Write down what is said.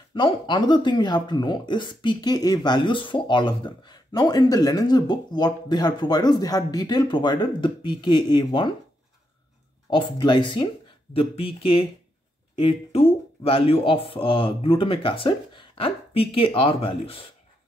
Now, another thing we have to know is pKa values for all of them. Now, in the Lehninger book, what they had provided is they had detailed provided the pKa1 of glycine, the pKa2 value of glutamic acid, and pKr values.